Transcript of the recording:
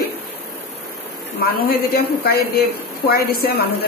মানুহে যেতিয়া ফুকাই দিয়ে, খুৱাই দিছে মানুহজনে।